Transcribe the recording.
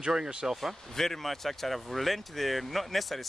Enjoying yourself, huh? Very much, actually. I've learned the necessary.